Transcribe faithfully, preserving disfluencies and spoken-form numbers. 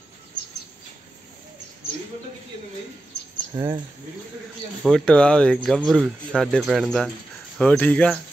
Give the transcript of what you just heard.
हैं फोटो आवे गबरू साडे पिंड दा। हो ठीक आ।